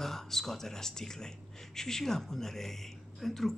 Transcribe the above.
La scoaterea sticlei și și la punerea ei, pentru